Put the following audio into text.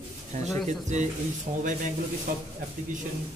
হ্যাঁ, সেক্ষেত্রে এই সমবায় ব্যাংকগুলোকে সব অ্যাপ্লিকেশন।